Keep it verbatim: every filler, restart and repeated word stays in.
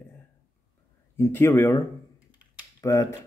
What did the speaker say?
interior, but